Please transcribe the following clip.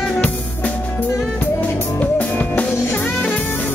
Oh yeah.